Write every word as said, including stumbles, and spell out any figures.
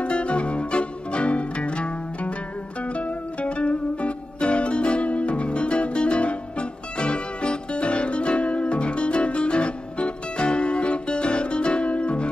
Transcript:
(no speech)